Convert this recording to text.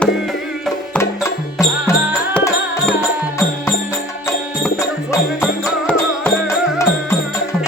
சொல்லுங்கள்.